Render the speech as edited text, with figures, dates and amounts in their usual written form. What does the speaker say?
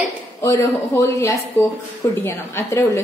ഒരു whole glass coke കുടിക്കണം, അത്രേ ഉള്ളൂ.